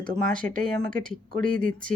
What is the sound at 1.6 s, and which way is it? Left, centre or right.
Speech, right.